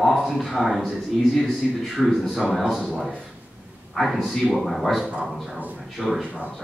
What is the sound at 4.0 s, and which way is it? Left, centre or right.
Speech, centre.